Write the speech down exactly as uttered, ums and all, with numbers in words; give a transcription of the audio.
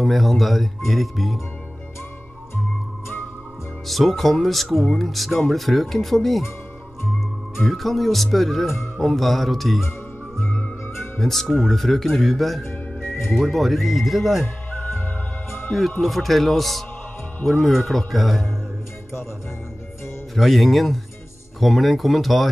Med han der Erik Bye. Så kommer skolens gamle frøken forbi. Hun kan vi jo spørre om vær og tid. Men skolefrøken Ruberg går bare videre der, uten å fortelle oss hvor mye klokka er. Fra gjengen kommer det en kommentar.